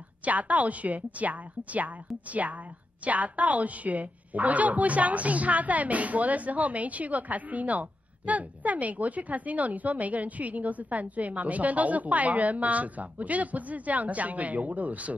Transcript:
假道学，假假假假道学，我就不相信他在美国的时候没去过 casino。那在美国去 casino，你说每个人去一定都是犯罪吗？每个人都是坏人吗？我觉得不是这样讲。是一个游乐设。